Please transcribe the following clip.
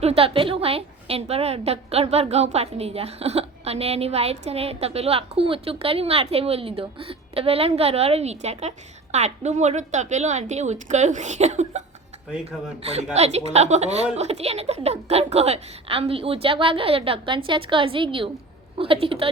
તપેલું હોય એન પર ઢક્કણ પર ઘઉં પાથરી દીધા અને એની વાઈફ છે ને તપેલું આખું ઊંચું કરી માથે બોલી દીધો. તો પેલા ઘરવાળો વિચાર કર, આટલું મોટું તપેલું આનાથી ઊંચકયું કેમ? પછી ખબર પડી કે આ તો પોલમ પછી ખબર પોલ. પછી એને તો ઢક્કન ખોલ આમ ઊંચકવા ગયો તો ઢક્કન સહેજ ખસી ગયું. પછી તો.